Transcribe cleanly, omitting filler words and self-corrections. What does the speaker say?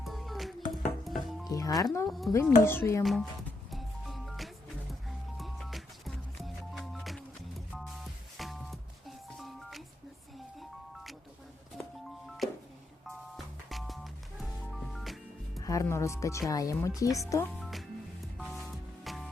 І гарно вимішуємо. Гарно розкачаємо тісто.